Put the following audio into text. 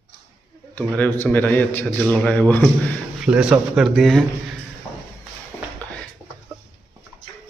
तुम्हारे उससे मेरा ही अच्छा जल रहा है, वो फ्लैश ऑफ कर दिए हैं।